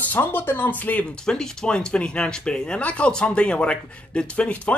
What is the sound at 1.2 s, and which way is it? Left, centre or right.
Speech, centre.